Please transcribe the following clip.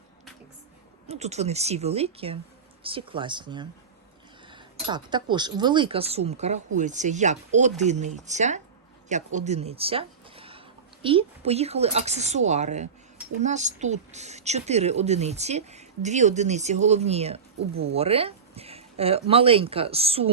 Ну, тут вони всі великі, всі класні. Так, також велика сумка рахується як одиниця. Як одиниця. І поїхали аксесуари. У нас тут 4 одиниці, 2 одиниці головні убори, маленька сумка.